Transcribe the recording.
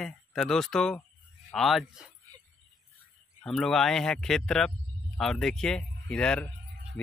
तो दोस्तों आज हम लोग आए हैं खेत तरफ और देखिए इधर।